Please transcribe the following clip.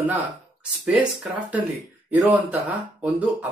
Space craft ಅಲ್ಲಿ ಇರುವಂತಹ ಒಂದು.